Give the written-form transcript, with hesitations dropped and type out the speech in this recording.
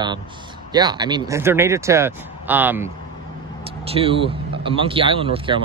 Yeah, I mean, they're native to Monkey Island, North Carolina.